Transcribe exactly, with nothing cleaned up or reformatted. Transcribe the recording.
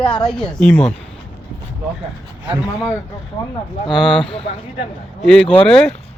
ইমন। আহ, এ ঘরে।